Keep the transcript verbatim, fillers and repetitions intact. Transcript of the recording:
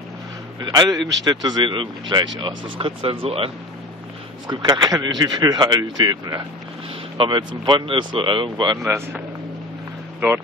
Und alle Innenstädte sehen irgendwie gleich aus. Das kotzt dann so an. Es gibt gar keine Individualität mehr. Ob man jetzt in Bonn ist oder irgendwo anders. Dort.